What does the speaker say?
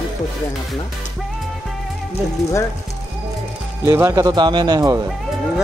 सोच रहे हैं अपना लीवर का तो दामे नहीं होवे।